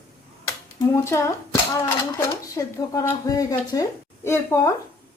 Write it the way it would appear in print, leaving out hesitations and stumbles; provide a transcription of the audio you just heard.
মোচা আর আলুটা সেদ্ধ করা হয়ে গেছে। এরপর